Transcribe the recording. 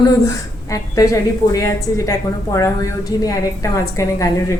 একটা শাড়ি পরে আছে যেটা এখনো পরা হয়ে ওঠেনি, আর একটা মাঝখানে গেল।